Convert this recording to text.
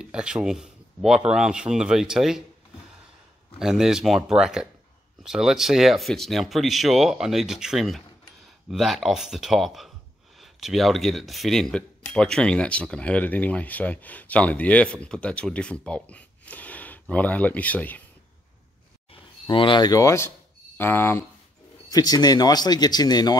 Actual wiper arms from the VT, and there's my bracket. So let's see how it fits. Now I'm pretty sure I need to trim that off the top to be able to get it to fit in, but by trimming that's not going to hurt it anyway. So it's only the earth, I can put that to a different bolt. Righto, let me see. Righto guys, fits in there nicely, gets in there